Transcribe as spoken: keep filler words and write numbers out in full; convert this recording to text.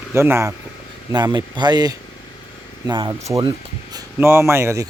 แล้วหน้า หน้าไม้ไผ่ หน้าฝน หน่อไม้ก็สิ